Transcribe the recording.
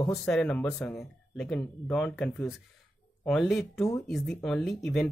बहुत सारे नंबर्स होंगे, लेकिन don't confuse, only 2 is the only even।